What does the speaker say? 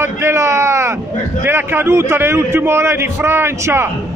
Della caduta dell'ultimo re di Francia.